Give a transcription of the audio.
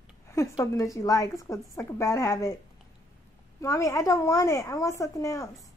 Something that she likes because it's like a bad habit. Mommy, I don't want it. I want something else.